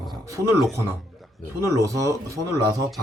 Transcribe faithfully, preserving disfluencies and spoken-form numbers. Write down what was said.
손을 놓거나 네. 손을 놓아서 손을 놔서.